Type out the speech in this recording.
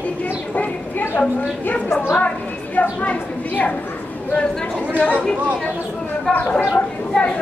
Дети были где-то в детском лагере, я знаю где. Значит, родители это как взяли.